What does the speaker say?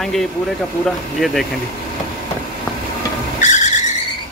ये पूरे का पूरा, ये देखें जी।